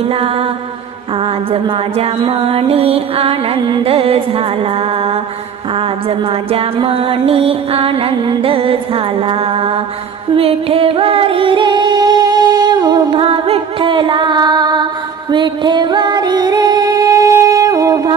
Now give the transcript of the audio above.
आज माझ्या मनी आनंद झाला, आज माझ्या मनी आनंद झाला. विठेवरी रे उभा विठ्ठला, विठेवरी रे उभा.